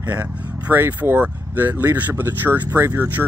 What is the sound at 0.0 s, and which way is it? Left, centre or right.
Speech, right.